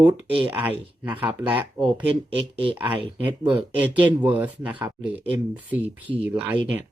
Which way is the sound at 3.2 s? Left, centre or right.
Centre.